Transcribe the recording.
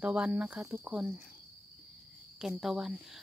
ตะวันนะคะทุกคน แก่นตะวัน